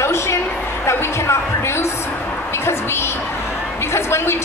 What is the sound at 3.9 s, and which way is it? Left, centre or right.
Speech, left.